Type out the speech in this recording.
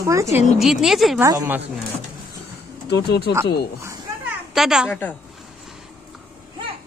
করেছেন, জিত নিয়েছিস মাছ? সব মাছ নেয়। তো তো তো তো টাটা। টাটা।